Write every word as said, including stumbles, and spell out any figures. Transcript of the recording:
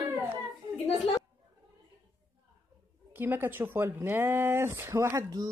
كما كتشوفوا البنات واحد.